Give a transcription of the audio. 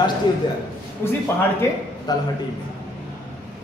राष्ट्रीय उद्यान उसी पहाड़ के तलहटी में।